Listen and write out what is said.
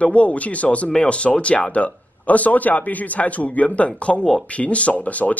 的握武器手是没有手甲的，而手甲必须拆除原本空我平手的手。